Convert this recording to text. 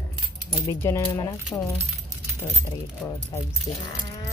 Nag-video na naman ako. 2, 3, 4, 5, 6.